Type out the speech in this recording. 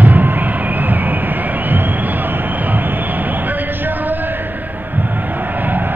Hey, Charlie!